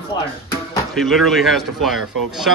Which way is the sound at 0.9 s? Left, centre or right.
Centre.